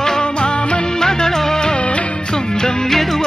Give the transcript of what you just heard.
மாமன் மகளோ சொந்தம் எதுவோ.